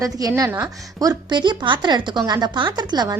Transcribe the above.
அதுக்கு என்னன்னா, ஒரு பெரிய பாத்திரம் எடுத்துக்கோங்க. அந்த பாத்திரத்துல வந்து